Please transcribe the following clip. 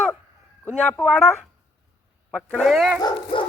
കുഞ്ഞാപ്പ് വാടാ മക്കളെ.